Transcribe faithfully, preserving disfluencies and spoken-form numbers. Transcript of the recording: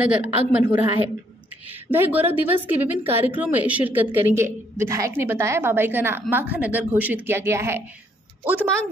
नगर आगमन हो रहा है। वह गौरव दिवस के विभिन्न कार्यक्रमों में शिरकत करेंगे। विधायक ने बताया, बाबाई का नाम माखा नगर घोषित किया गया है। उत्मांग।